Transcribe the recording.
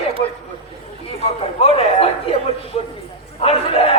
ಈ ಪಕ್ಕ ಬೋಡೆ. ಬೊರ್ಚಿ ಬೊರ್ಚಿ ಬೊರ್ಚಿ. ಅರಸುಲೆ.